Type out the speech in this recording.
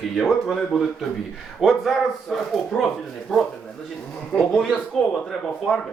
Є. От вони будуть тобі. От зараз. О, профільний, профільний. Значить, обов'язково треба фарби.